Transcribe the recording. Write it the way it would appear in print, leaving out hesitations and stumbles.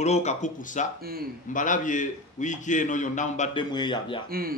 Looka kukusa. Mbalabye wiiki eno yonna mubadde mweyabya.